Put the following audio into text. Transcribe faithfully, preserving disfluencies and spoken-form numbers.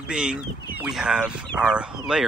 Being we have our layer.